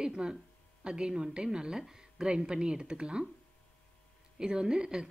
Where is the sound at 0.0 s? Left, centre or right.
Right.